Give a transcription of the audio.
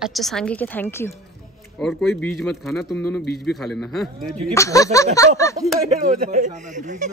अच्छा सांगे के thank you. और कोई बीज मत खाना, तुम दोनों बीज भी खा लेना। हाँ, क्योंकि हो सकता है हो जाए।